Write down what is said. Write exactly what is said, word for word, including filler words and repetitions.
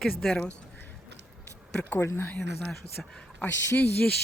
Якесь дерево. Прикольно, я не знаю, що це. А ще є.